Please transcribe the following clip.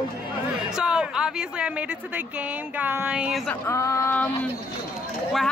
So obviously I made it to the game, guys. We're